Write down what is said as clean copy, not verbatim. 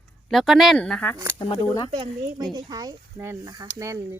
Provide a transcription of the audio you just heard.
แล้วก็แน่นนะคะเดี๋ยวมาดูนะ แปลงนี้ไม่ได้ใช้ แน่นนะคะ แน่น